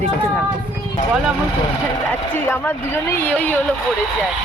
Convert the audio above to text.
দেখতে থাকো। বলো আমরা কোথায় যাচ্ছি? আমরা দুজনেই ইয়েলো পড়েছি।